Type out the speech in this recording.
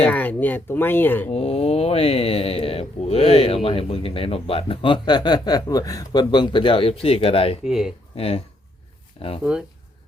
เนี่ยตัวไม่อ่ะ โอ้ยปู่เอ้ยเอามาให้เบิ่งจังไดเนาะบาดเนาะ เพิ่นเบิ่งไปแล้ว FC ก็ได้ พี่ เออเอา เอ้ย